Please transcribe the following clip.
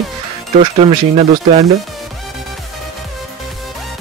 Toaster machine है दोस्तों। And.